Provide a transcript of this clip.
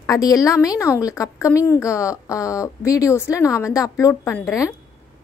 அது எல்லாமே நான் உங்களுக்கு அப்கமிங் வீடியோஸில் நான் வந்து அப்லோட் பண்ணுறேன்.